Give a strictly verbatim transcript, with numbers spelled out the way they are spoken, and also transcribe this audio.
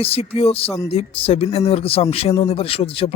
C P O Sandeep, Sebin എന്നിവർക്ക് സംശയം തോന്നി പരിശോധിച്ചപ്പോൾ.